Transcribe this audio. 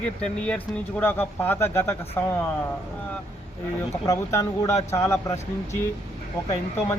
10 years నుంచి కూడా ఒక పాత గత ఈ యొక్క ప్రభుత్వాన్ని కూడా చాలా ప్రశ్నించి ఒక ఎంతోమంది.